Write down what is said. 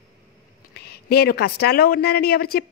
నేను కష్టాల్లో ఉన్నానని ఎవరు చెప్పారు?